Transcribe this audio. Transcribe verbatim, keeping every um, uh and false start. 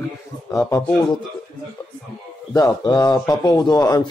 А по поводу, да, по поводу.